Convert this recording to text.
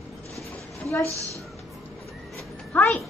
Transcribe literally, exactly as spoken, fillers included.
よし。はい。